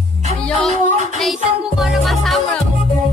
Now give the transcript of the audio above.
Yo, naising ko nga na masamram.